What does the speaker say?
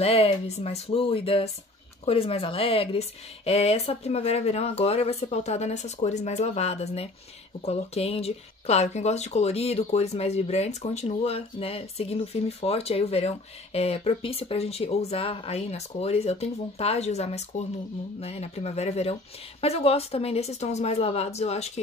Leves, mais fluidas, cores mais alegres. Essa primavera-verão agora vai ser pautada nessas cores mais lavadas, né? O color candy. Claro, quem gosta de colorido, cores mais vibrantes, continua, né, seguindo firme e forte aí o verão é propício pra gente ousar aí nas cores. Eu tenho vontade de usar mais cor né, na primavera-verão, mas eu gosto também desses tons mais lavados, eu acho que